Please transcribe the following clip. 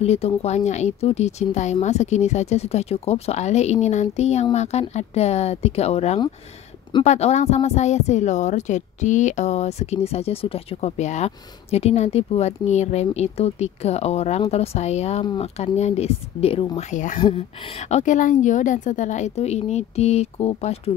Beli tungkuannya itu di Cintaima, segini saja sudah cukup, soalnya ini nanti yang makan ada 3 orang, 4 orang sama saya sih lor. Jadi segini saja sudah cukup ya. Jadi nanti buat ngirim itu 3 orang, terus saya makannya di rumah ya. Oke lanjut, dan setelah itu ini dikupas dulu.